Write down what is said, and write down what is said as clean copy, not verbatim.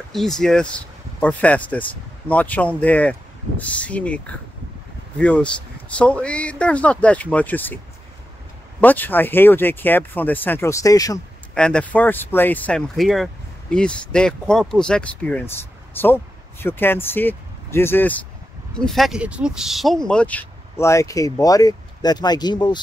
Easiest or fastest, not on the scenic views. So there's not that much to see. But I hailed a cab from the central station, and the first place I'm here is the Corpus Xperience. So, if you can see, this is, in fact, it looks so much like a body that my gimbal